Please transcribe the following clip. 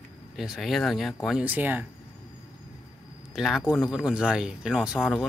Để xoáy hết rồi nhá. Có những xe cái lá côn nó vẫn còn dày, cái lò xo nó vẫn.